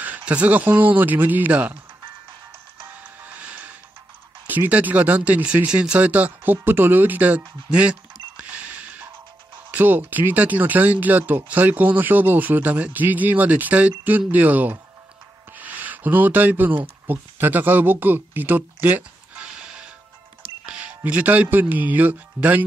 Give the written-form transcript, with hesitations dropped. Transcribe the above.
さすが炎のジムリーダー。君たちがダンテに推薦されたホップとルージだね。そう、君たちのチャレンジャーと最高の勝負をするため GG まで鍛えるんでやろう。炎タイプの戦う僕にとって、水タイプにいる第